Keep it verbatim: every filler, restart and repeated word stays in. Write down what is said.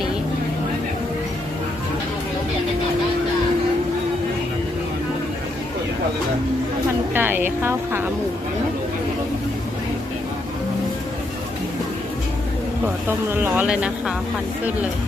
นี้ ข้าวมันไก่ข้าวขาหมู ถั่วต้มร้อนๆเลยนะคะควันขึ้นเลย